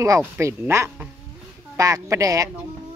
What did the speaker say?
เว้าเป็นนะ ปากปลาแดก